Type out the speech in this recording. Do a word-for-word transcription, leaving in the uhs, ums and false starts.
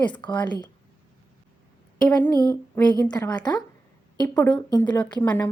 వేసుకోవాలి. ఇవన్నీ వేగిన తర్వాత ఇప్పుడు ఇందులోకి మనం.